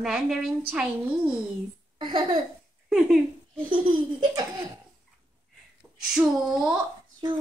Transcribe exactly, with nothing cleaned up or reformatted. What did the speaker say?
Mandarin Chinese. 数。